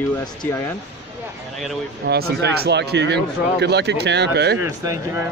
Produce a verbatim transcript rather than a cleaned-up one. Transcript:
U S T I N. And I gotta wait for Awesome. Thanks a lot, Keegan. No problem. Good luck at camp, eh? Cheers. Thank you very much.